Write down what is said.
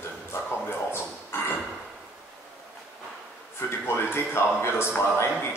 Da kommen wir auch zu. Für die Politik haben wir das mal.